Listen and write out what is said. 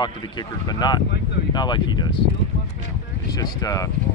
Talk to the kickers, but not like he does. It's just.